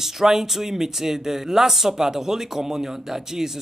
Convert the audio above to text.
Trying to imitate the Last Supper, the Holy Communion that Jesus